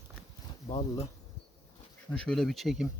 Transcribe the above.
Ballı. Şunu şöyle bir çekeyim.